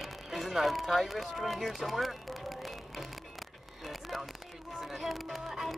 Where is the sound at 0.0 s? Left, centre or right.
Centre.